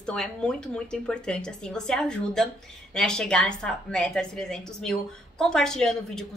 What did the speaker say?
Então é muito, muito importante, assim, você ajuda, né, a chegar nessa meta de 300 mil, compartilhando o vídeo com